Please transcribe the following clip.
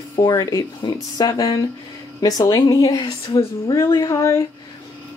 4 at 8.7. Miscellaneous was really high.